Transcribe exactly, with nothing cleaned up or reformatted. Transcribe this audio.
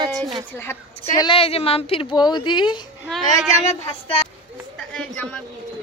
ছেলে, এই যে মাম্পির বৌদি। এই যে আমার ভাস্তা, এই জামা।